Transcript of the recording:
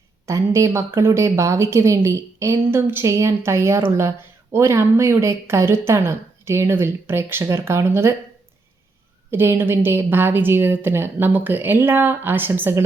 തന്റെ മക്കളുടെ ഭാവിക്ക് വേണ്ടി എന്തും ചെയ്യാൻ തയ്യാറുള്ള ഒരമ്മയുടെ കരുത്താണ് രേണുവിൽ പ്രേക്ഷകർ കാണുന്നത്. രേണുവിന്റെ ഭാവി ജീവിതത്തിന് നമുക്ക് എല്ലാ ആശംസകളും.